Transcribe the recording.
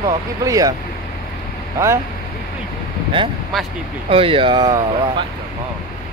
Apa Kipli ya? Hah? Kipli. Eh? Mas Kipli. Oh iya. Pak Joko.